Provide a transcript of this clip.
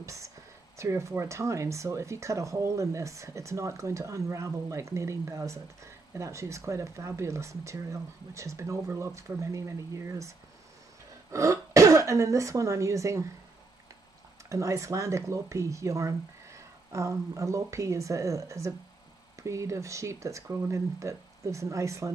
3 or 4 times. So if you cut a hole in this, it's not going to unravel like knitting does it. It actually is quite a fabulous material, which has been overlooked for many, many years. And in this one, I'm using an Icelandic Lopi yarn. A Lopi is a breed of sheep that's grown in, that lives in Iceland.